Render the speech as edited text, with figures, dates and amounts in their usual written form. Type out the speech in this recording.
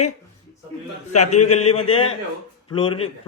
सातवी गल्लीमध्ये फ्लोर.